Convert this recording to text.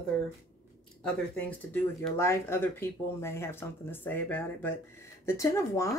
Other things to do with your life. Other people may have something to say about it. But the Ten of Wands.